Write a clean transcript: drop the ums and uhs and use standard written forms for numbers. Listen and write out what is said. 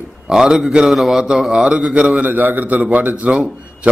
ఆరోగ్యకరమైన జాగ్రత్తలు పాటించడం.